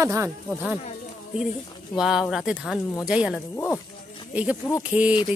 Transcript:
ধান, ও ধান, দেখি দেখি, ওয়াও, রাতে ধান মজাই আলাদা। ও এইকে পুরো ক্ষেত।